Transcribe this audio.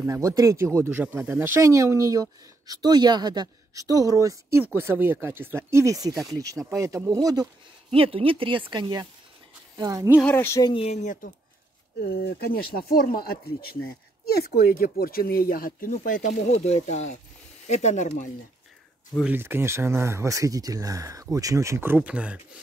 Вот третий год уже плодоношения у нее. Что ягода, что гроздь и вкусовые качества. И висит отлично. По этому году нету ни тресканья, ни горошения нету. Конечно, форма отличная. Есть кое-где порченные ягодки, но по этому году это нормально. Выглядит, конечно, она восхитительно. Очень-очень крупная.